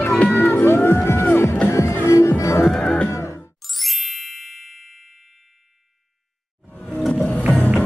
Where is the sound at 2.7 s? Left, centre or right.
Centre.